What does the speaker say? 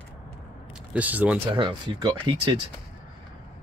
This is the one to have. You've got heated